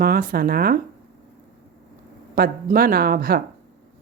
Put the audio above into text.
Padmanabha.